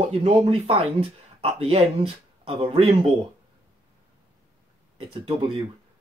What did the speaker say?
What you normally find at the end of a rainbow. It's a W.